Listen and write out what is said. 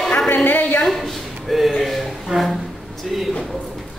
¿Aprender el guión? Sí, un poco.